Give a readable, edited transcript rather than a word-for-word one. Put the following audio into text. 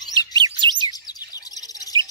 (no speech)